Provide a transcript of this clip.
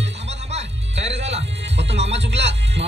थांबा थांबा. काय रे झाला? फक्त मामा चुकला.